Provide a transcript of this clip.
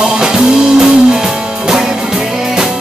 Gonna move away from here.